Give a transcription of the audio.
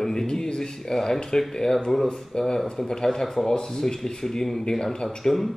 Im Wiki sich einträgt, er würde auf dem Parteitag voraussichtlich für den Antrag stimmen.